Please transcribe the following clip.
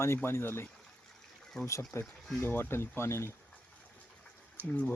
पाणी पाणी झालंय, पाहू शकताय वाटणी पाण्याने.